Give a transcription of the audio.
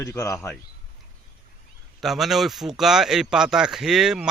তৈরি করা হয়। তার মানে ওই পোকা এই পাতা খেয়ে।